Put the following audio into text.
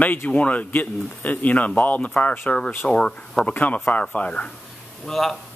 Made you want to get involved in the fire service or become a firefighter? Well,